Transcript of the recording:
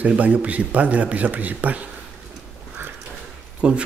El baño principal de la pieza principal. Con su